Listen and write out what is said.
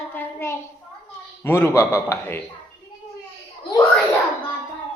મુરુ બાપા પાસે.